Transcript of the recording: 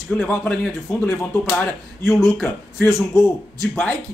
Conseguiu levar para a linha de fundo, levantou para a área e o Luca fez um gol de bike.